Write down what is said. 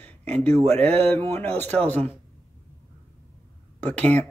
and do what everyone else tells them, but can't